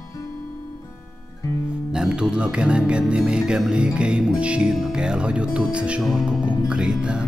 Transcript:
Nem tudlak elengedni, még emlékeim úgy sírnak elhagyott utcasarkokon, krétán.